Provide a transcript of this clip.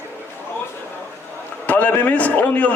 Talebimiz 10 yıl.